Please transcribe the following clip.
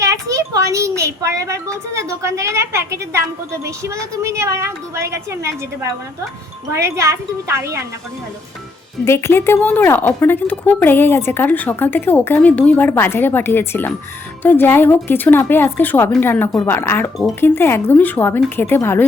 গেছি পনির নেই, পরের বার বলছে যে দোকান থেকে দেখ প্যাকেটের দাম কত বেশি বলে তুমি নেবা না। দুবার গেছি, আমি আর যেতে পারবো না, তো ঘরে যা আছে তুমি তারই রান্না করে ফেলো। দেখলে তো বন্ধুরা, অপর্ণা কিন্তু খুব রেগে গেছে, কারণ সকাল থেকে ওকে আমি দুইবার বাজারে পাঠিয়েছিলাম। তো যাই হোক, কিছু না পেয়ে আজকে সোয়াবিন রান্না করবো। আর ও কিন্তু একদমই সোয়াবিন খেতে ভালোই।